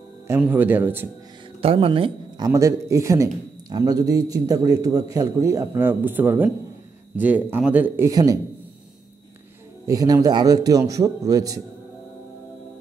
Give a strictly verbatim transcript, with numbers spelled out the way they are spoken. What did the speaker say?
এমনভাবে দেওয়া রয়েছে। তার মানে আমাদের এখানে আমরা যদি চিন্তা করি, একটু বা খেয়াল করি, আপনারা বুঝতে পারবেন যে আমাদের এখানে এখানে আমাদের আরও একটি অংশ রয়েছে।